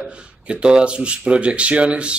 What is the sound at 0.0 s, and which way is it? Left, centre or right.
Speech, right.